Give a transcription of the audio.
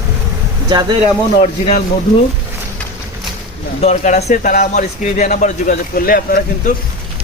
যাদের এমন অরিজিনাল মধু দরকার আছে তারা আমার স্ক্রিনে দেওয়া নাম্বারে যোগাযোগ করলে আপনারা কিন্তু।